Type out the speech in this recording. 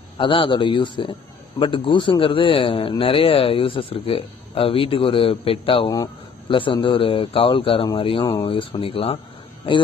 அதான் அதோட use. But கூஸுங்கிறது நிறைய யூசஸ் இருக்குது. வீட்டுக்கு ஒரு பெட்டாகவும் ப்ளஸ் வந்து ஒரு காவல்கார மாதிரியும் யூஸ் பண்ணிக்கலாம். இது.